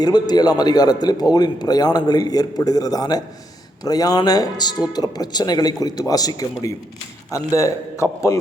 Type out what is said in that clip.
27ஆம் அதிகாரத்தில் பவுலின் பிரயாணங்களில் ஏற்படுகிறதான பிரயாண ஸ்தோத்திர பிரச்சனைகளை குறித்து வாசிக்க முடியும். அந்த கப்பல்.